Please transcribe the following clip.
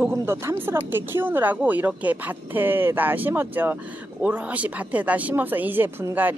조금 더 탐스럽게 키우느라고 이렇게 밭에다 심었죠. 오롯이 밭에다 심어서 이제 분갈이.